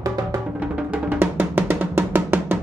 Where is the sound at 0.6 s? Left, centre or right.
Centre.